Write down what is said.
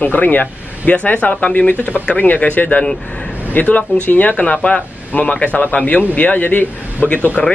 Kering ya. Biasanya salep kambium itu cepat kering ya guys ya, dan itulah fungsinya kenapa memakai salep kambium. Dia jadi begitu kering.